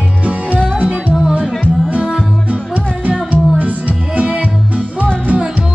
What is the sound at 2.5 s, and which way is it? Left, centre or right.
Music, right.